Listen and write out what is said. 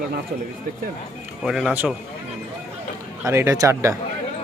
না চলে দেখছেন। ওটা নাচল, আর এটা চারটা।